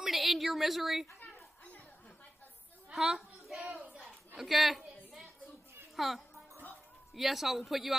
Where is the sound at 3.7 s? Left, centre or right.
Right.